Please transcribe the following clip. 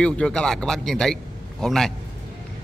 Cho các bác nhìn thấy hôm nay.